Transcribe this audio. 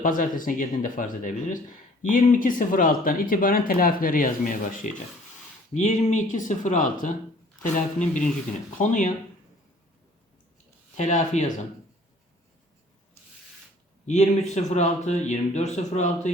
Pazartesine geldiğinde farz edebiliriz. 22.06'dan itibaren telafileri yazmaya başlayacak. 22.06 telafinin birinci günü. Konuya telafi yazın. 23.06, 24.06,